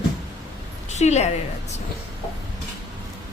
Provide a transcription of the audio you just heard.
Three লেয়ারের আছে।